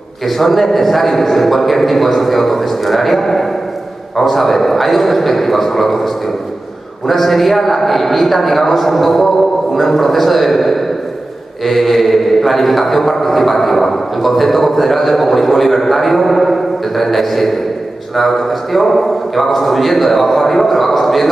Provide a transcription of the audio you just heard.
Que son necesarios en cualquier tipo de sociedad autogestionaria. Vamos a ver, hay dos perspectivas sobre la autogestión. Una sería la que imita, digamos, un poco un proceso de planificación participativa, el concepto confederal del comunismo libertario del 37. Es una autogestión que va construyendo de abajo arriba, pero va construyendo.